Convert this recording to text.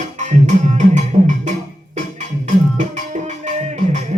(no speech)